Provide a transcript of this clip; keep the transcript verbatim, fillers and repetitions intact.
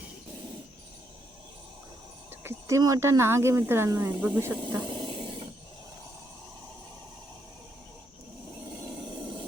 किती मोठा नाग आहे मित्रांनो, हे बघू शकता.